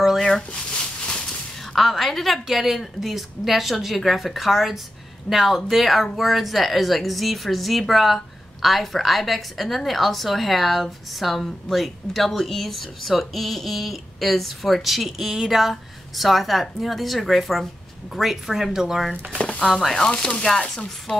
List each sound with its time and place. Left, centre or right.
1.8 s a woman's voice: centre
19.3 s speech: left
19.6 s a woman's voice: centre
20.0 s music: centre